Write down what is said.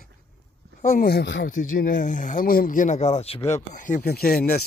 المهم خاوتي جينا، المهم لقينا كراج شباب، يمكن كاين ناس.